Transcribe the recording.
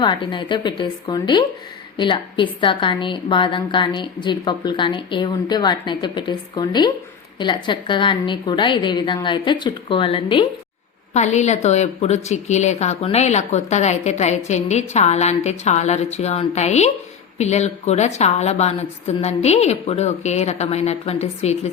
వాటిని అయితే పెట్టేసుకోండి. ఇలా పిస్తా కానీ బాదం కానీ జీడిపప్పులు కానీ ఏ ఉంటే వాటిని అయితే పెట్టేసుకోండి. ఇలా చక్కగా అన్నీ కూడా ఇదే విధంగా అయితే చుట్టుకోవాలండి. పల్లీలతో ఎప్పుడు చిక్కీలే కాకుండా ఇలా కొత్తగా అయితే ట్రై చేయండి. చాలా అంటే చాలా రుచిగా ఉంటాయి. పిల్లలకు కూడా చాలా బాగా నచ్చుతుందండి. ఎప్పుడు ఒకే రకమైనటువంటి స్వీట్లు.